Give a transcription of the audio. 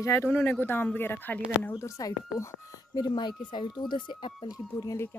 शायद उन्होंने गोदाम वगैरह खाली करना है उधर साइड को, मेरे मायके साइड, तो उधर से एप्पल की बोरियां लेके।